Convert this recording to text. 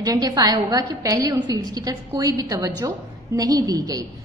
Identify होगा कि पहले उन फील्ड्स की तरफ कोई भी तवज्जो नहीं दी गई।